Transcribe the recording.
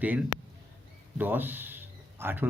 10, 10, 18।